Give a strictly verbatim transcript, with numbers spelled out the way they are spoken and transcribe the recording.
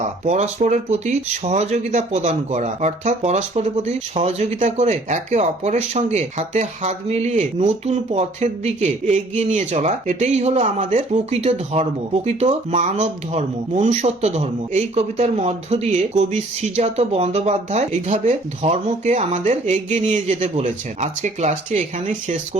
পরস্পরের প্রতি সহযোগিতা প্রদান করা, অর্থাৎ পরস্পরের প্রতি সহযোগিতা করে একে অপরের সঙ্গে হাতে হাত মিলিয়ে নতুন পথের দিকে এগিয়ে নিয়ে চলা, এটাই হলো আমাদের প্রকৃত ধর্ম, প্রকৃত মানব ধর্ম, মনুষ্যত্ব ধর্ম। এই কবিতার মধ্য দিয়ে কবি শ্রীজাত বন্দ্যোপাধ্যায় এইভাবে ধর্মকে আমাদের এগিয়ে নিয়ে যেতে বলেছেন। আজকে ক্লাসটি এখানেই শেষ।